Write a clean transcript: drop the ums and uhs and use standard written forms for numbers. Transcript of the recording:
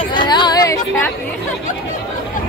I know, he's happy.